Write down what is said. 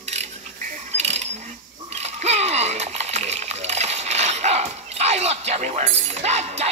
I looked everywhere.